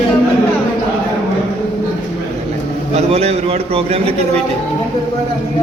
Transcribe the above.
അതുപോലെ ഒരുപാട് പ്രോഗ്രാമിലൊക്കെ ഇൻവൈറ്റ് ചെയ്യും. ഒരുപാട്.